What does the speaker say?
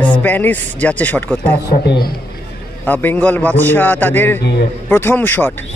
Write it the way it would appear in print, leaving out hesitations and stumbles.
Spanish যাচ্ছে shot করতে। বেঙ্গল বাদশা তাদের প্রথম শট।